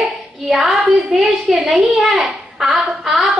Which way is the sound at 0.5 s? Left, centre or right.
Centre.